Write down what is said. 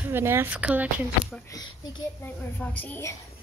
FNAF collection so far. They get Nightmare Foxy.